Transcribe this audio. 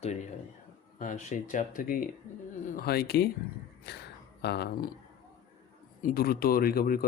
তৈরি হয়। আর সেই চাপ থেকেই হয় কি, দ্রুত রিকভারি।